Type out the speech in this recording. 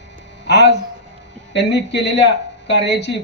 आज त्यांनी केलेल्या कार्याची.